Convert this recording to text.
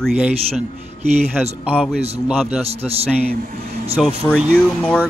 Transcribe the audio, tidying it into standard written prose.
Creation. He has always loved us the same. So for you more